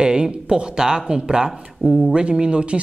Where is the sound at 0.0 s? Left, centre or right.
Right.